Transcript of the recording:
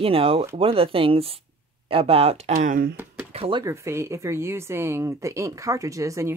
You know, one of the things about calligraphy, if you're using the ink cartridges, then you